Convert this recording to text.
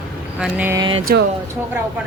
અને જો છોકરાઓ પણ.